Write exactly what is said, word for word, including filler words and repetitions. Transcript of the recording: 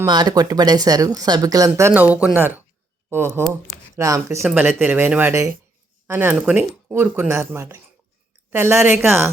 మాట కొట్టిపడేశారు. సభికులంతా నవ్వుకున్నారు. ఓహో, రామకృష్ణ భలే తెలివైన వాడే అని అనుకుని ఊరుకున్నారన్నమాట. తెల్లారాక.